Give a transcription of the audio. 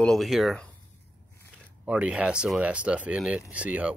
Over here already has some of that stuff in it. You see how it